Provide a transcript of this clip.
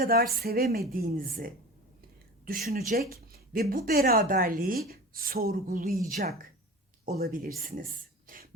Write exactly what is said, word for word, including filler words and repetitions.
Kadar sevemediğinizi düşünecek ve bu beraberliği sorgulayacak olabilirsiniz.